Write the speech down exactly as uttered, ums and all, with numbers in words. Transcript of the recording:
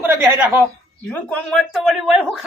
કરે બેહાઈ રાખો. ઈવન કોમ હોય તો વળી હોય હું.